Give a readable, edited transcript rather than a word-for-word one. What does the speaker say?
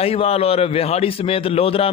साहिवाल और विहाड़ी समेत लोधरा।